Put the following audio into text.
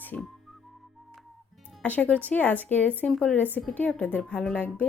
আশা করছি আজকের সিম্পল রেসিপিটি আপনাদের ভালো লাগবে।